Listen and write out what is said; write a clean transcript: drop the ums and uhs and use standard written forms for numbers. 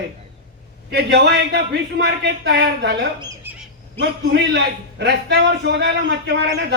की जेव्हा एकदा फिश मार्केट तयार झालं, मग तुम्ही रस्त्यावर शोधायला मच्छीमारांना.